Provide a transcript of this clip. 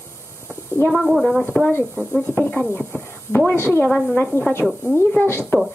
Я могу на вас положиться, но теперь конец. Больше я вас знать не хочу. Ни за что.